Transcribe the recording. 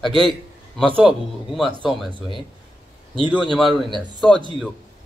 အကိတ်မဆော့ဘူးအခုမှဆော့မယ်ဆိုရင်ညီတို့ညီမတို့အနေနဲ့ဆော့ကြည့်လို့။